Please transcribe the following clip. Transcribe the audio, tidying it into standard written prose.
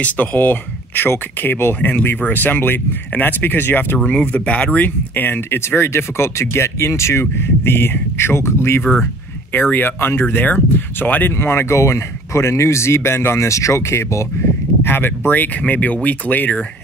The whole choke cable and lever assembly, and that's because you have to remove the battery, and it's very difficult to get into the choke lever area under there. So I didn't want to go and put a new Z-bend on this choke cable, have it break maybe a week later.